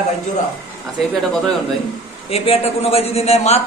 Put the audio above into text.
ভাই জোড়া। আচ্ছা, এই পেয়ারটা কত রাখবেন ভাই? এই পেয়ারটা কোনো ভাই যদি নেয় মাত্র।